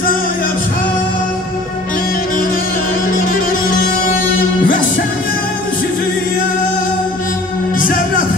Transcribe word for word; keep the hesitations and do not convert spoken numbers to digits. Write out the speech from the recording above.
Yaşar. Və sən sizin zərrət.